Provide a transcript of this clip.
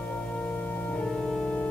(no speech)